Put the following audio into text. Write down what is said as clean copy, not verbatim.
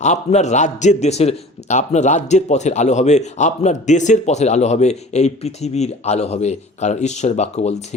আপনার রাজ্যের দেশের, আপনার রাজ্যের পথের আলো হবে, আপনার দেশের পথের আলো হবে, এই পৃথিবীর আলো হবে। কারণ ঈশ্বরের বাক্য বলছে।